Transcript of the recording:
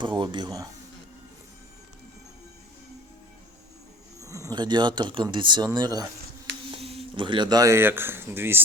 Пробігу. Радіатор кондиціонера виглядає як 200.